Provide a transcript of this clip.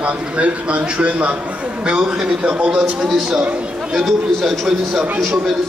ღმერთმა ჩვენმა მეოხებითა ყოვლადწმიდისა დედოფლისა ჩვენისა ღვთისმშობელისა.